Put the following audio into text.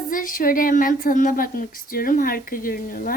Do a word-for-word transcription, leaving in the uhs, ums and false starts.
Hazır. Şöyle hemen tadına bakmak istiyorum. Harika görünüyorlar.